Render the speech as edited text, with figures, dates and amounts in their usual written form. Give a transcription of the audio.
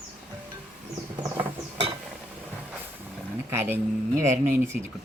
അങ്ങനെ കലഞ്ഞ് വരണം ഇനി സിജിക്കുട്ടി.